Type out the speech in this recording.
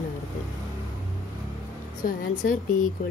ஆகுது. So answer p equal.